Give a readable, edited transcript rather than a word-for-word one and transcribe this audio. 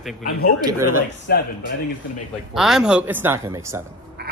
I'm hoping for like 7, but I think it's going to make like 4. I'm hope it's not going to make 7.